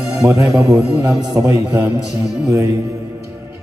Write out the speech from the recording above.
1 2 3 4 5 6 7 8 9 10.